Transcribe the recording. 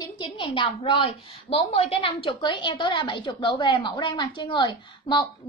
99.000 đồng. Rồi 40 tới 50 kg, eo tối đa 70 độ về, mẫu đang mặc trên người. Một.